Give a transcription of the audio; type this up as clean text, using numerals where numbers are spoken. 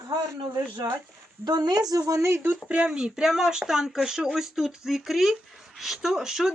Гарно лежать. Донизу вони йдуть прямі. Пряма штанка, що ось тут в ікрі, що.